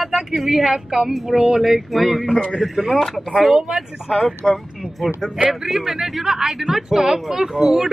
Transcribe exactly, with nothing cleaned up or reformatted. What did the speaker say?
Tak we have come, bro. Like my इतना so much. I have come more than that. Every minute, you know, I did not stop Oh my God. for Food.